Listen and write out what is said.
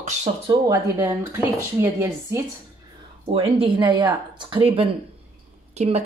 قشرته وغادي نقليه في شوية ديال الزيت. وعندي هنايا تقريبا كما.